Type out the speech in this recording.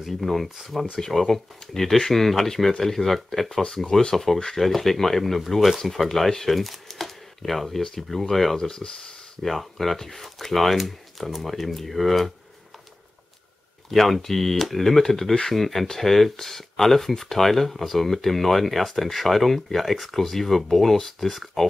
27 Euro. Die Edition hatte ich mir jetzt ehrlich gesagt etwas größer vorgestellt. Ich lege mal eben eine Blu-ray zum Vergleich hin. Ja, hier ist die Blu-ray, also das ist ja relativ klein. Dann nochmal eben die Höhe. Ja, und die Limited Edition enthält alle 5 Teile, also mit dem neuen Erste Entscheidung, ja, exklusive Bonus-Disc.